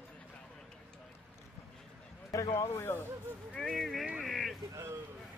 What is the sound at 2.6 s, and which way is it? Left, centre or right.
Speech, left.